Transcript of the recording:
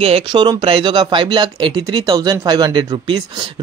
Ex showroom price होगा 5,83,500 rupees.